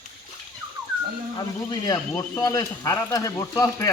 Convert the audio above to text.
আমি বুঝি না, ভোট চলে সারা দেশে ভোট চলতে।